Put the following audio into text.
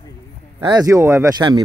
Ez jó, ebben semmi.